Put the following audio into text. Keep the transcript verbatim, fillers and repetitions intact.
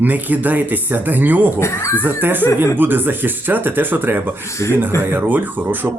Не кидайтеся на нього за те, що він буде захищати те, що треба. Він грає роль хорошого.